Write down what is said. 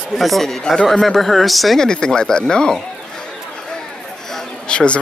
I don't remember her saying anything like that, no. She was